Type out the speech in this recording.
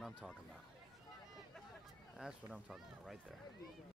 I'm talking about. That's what I'm talking about right there.